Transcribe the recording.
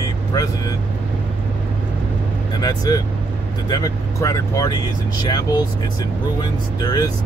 President, and that's it. The Democratic Party is in shambles. It's in ruins. There is